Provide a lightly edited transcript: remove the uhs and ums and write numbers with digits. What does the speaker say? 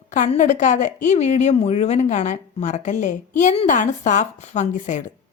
കണ്ണെടുക്കാതെ ഈ വീഡിയോ മുഴുവനും കാണാൻ മറക്കല്ലേ. എന്താണ് സാഫ് ഫംഗിസൈഡ്?